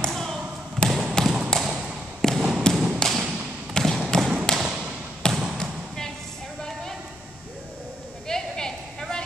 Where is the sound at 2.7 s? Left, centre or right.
Centre.